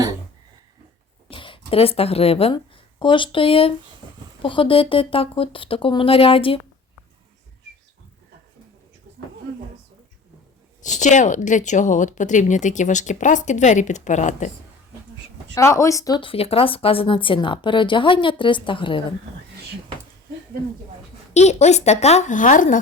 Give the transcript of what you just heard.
300 гривень коштує походити так от в такому наряді. Ще для чого от потрібні такі важкі праски, двері підпирати. А ось тут якраз вказана ціна. Переодягання 300 гривень. І ось така гарна.